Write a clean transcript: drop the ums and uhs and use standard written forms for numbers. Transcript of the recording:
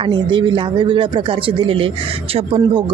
आणि देवीला वेगवेगळ्या प्रकारचे दिलेले 56 भोग.